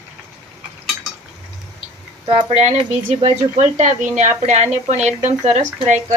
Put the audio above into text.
તો આપણે આને બીજી બાજુ પલટાવીને આપણે આને પણ એકદમ સરસ ફ્રાય.